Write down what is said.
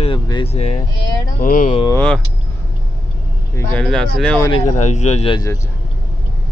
ప్లేసే. ఓ ఈ గల్లి అసలే ఇక్కడ. అయ్యో అయ్యో అయ్యో.